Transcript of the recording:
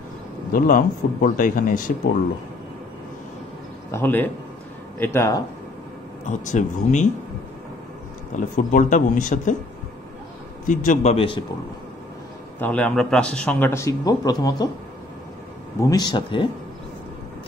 ধরলাম ফুটবলটা এখানে এসে পড়লো, তাহলে এটা হচ্ছে ভূমি, তাহলে ফুটবলটা ভূমির সাথে তির্যকভাবে এসে পড়লো। তাহলে আমরা প্রাসের সংজ্ঞাটা শিখব। প্রথমত ভূমির সাথে